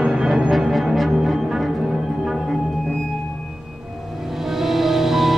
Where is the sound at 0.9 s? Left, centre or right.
Centre.